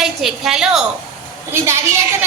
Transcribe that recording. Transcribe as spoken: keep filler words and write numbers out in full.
হয়েছে, খেলো। তুমি দাঁড়িয়ে আছো।